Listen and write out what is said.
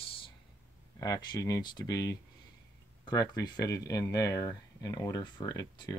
Actually needs to be correctly fitted in there in order for it to